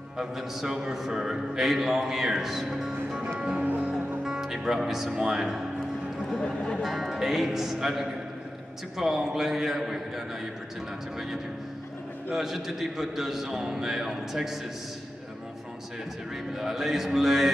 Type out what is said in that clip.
I've been sober for 8 long years. He brought me some wine. Eight? Tu parles anglais? Yeah, oui. Yeah, no, you pretend not to, but you do. Je te dis pas 2 ans, mais en Texas, mon français est terrible. Allez,